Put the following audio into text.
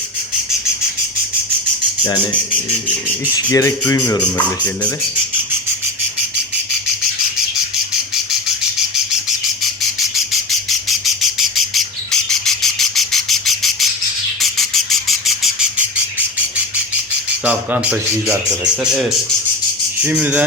Yani hiç gerek duymuyorum öyle şeylere. Safkan taşıyıcı arkadaşlar. Evet. Şimdiden.